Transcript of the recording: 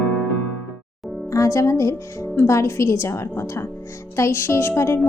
আজ আমাদের বাড়ি ফিরে যাওয়ার কথা, তাই শেষবারের।